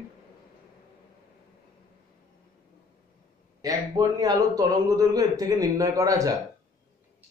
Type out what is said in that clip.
একবর্ণী আলোর তরঙ্গ দৈর্ঘ্য এর থেকে নির্ণয় করা যায়।